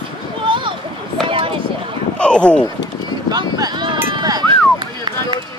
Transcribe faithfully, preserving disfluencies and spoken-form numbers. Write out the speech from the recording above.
Oh!